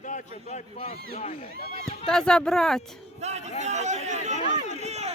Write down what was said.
Та забрать.